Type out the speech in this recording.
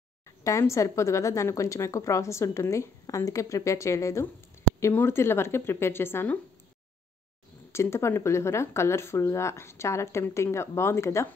Time సరిపోదు కదా, దానికి కొంచెం ఎక్కువ ప్రాసెస్ ఉంటుంది, అందుకే ప్రిపేర్ చేయలేదు. ఈ మూడు తీర్ల వరకే ప్రిపేర్ చేశాను. చింతపండు పులిహోర కలర్ఫుల్గా చాలా టెంప్టింగ్గా బాగుంది కదా.